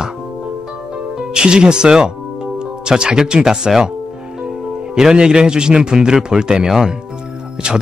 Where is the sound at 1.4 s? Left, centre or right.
Right.